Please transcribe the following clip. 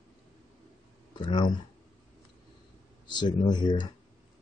Ground signal here.